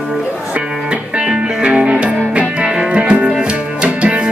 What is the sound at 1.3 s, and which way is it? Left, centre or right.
Music, centre.